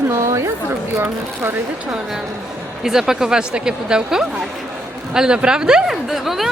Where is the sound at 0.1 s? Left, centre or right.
Right.